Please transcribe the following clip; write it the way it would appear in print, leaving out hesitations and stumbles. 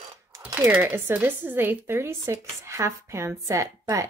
here is, so this is a 36 half pan set, but